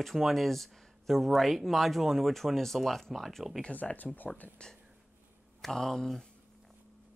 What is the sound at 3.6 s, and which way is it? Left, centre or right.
Speech, left.